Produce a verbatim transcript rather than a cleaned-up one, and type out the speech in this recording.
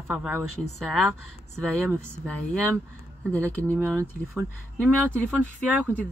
أربعة وعشرين ساعة، سبع أيام في سبع أيام. عندها لكن numéro téléphone، numéro téléphone فيها كنت.